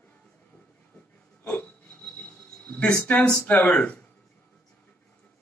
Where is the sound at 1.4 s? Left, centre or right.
Left.